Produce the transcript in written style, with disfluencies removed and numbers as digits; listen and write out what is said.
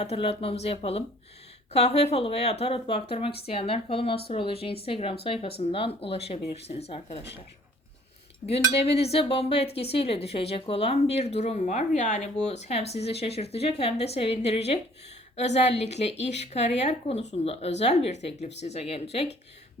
Hatırlatmamızı yapalım. Kahve falı veya tarot baktırmak isteyenler Falım Astroloji Instagram sayfasından ulaşabilirsiniz arkadaşlar. Gündeminize bomba etkisiyle düşecek olan bir durum var. Yani bu hem sizi şaşırtacak hem de sevindirecek. Özellikle iş, kariyer konusunda özel bir teklif size gelecek.